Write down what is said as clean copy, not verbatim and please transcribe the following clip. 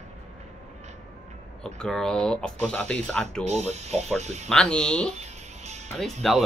A girl, of course, I think it's Ado, but covered with money. I think it's dollar.